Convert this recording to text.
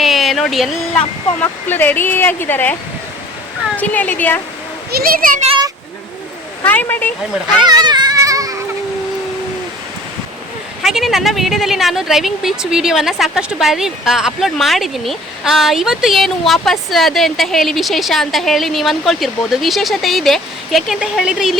ನೋಡಿ, ಎಲ್ಲ ಅಪ್ಪ ಮಕ್ಕಳು ರೆಡಿ ಆಗಿದ್ದಾರೆ. ಚಿನ್ನ ಎಲ್ಲಿದೆಯಾ? ಹಾಯ್ ಮಾಡಿ. ಹಾಗೆಯೇ ನನ್ನ ವಿಡಿಯೋದಲ್ಲಿ ನಾನು ಡ್ರೈವಿಂಗ್ ಬೀಚ್ ವಿಡಿಯೋವನ್ನು ಸಾಕಷ್ಟು ಬಾರಿ ಅಪ್ಲೋಡ್ ಮಾಡಿದ್ದೀನಿ. ಇವತ್ತು ಏನು ವಾಪಸ್ ಅದು ಅಂತ ಹೇಳಿ ವಿಶೇಷ ಅಂತ ಹೇಳಿ ನೀವು ಅಂದ್ಕೊಳ್ತಿರ್ಬೋದು. ವಿಶೇಷತೆ ಇದೆ. ಯಾಕೆಂತ ಹೇಳಿದರೆ ಇಲ್ಲಿ.